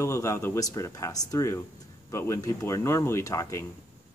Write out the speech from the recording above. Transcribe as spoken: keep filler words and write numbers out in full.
Allow the whisper to pass through, but when people are normally talking,